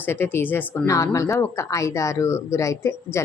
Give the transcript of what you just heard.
అయితే తీసేసుకున్నాను. నార్మల్గా ఒక 5-6 అయితే.